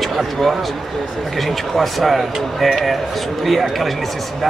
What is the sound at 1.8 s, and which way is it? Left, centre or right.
Speech, centre.